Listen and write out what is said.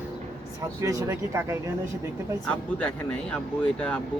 সাতক্ষীরা সেটা কি কাকা এখানে এসে দেখতে পাইছে? আব্বু দেখে নাই, আব্বু এটা আব্বু।